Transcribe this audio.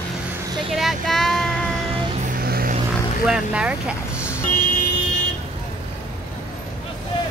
Check it out, guys. We're in Marrakesh.